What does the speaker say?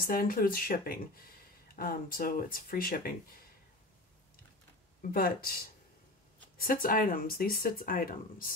That includes shipping, so it's free shipping. But 6 items, these 6 items.